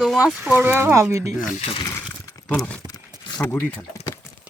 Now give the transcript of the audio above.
মাছ পড়বে ভাবিনি। তোলো, সব গুড়ি ফেলো।